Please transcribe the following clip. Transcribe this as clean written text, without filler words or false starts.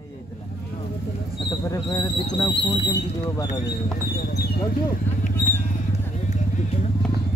ହେଇଯାଇଥିଲା। ତ ଫେରେ ଦୀପୁନା ପୁଣି କେମିତି ଯିବ 12,000?